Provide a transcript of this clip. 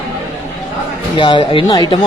என்ன ஐட்டமோ.